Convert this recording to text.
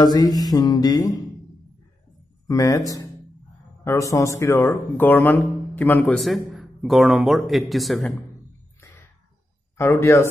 ইংৰাজী, হিন্দী, মেথছ আৰু সংস্কৃতৰ গড় মান কিমান কৈছে? গড় নম্বৰ 87। আৰু দিয়া।